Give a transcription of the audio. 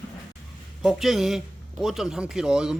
복쟁이 5.3kg. 이거.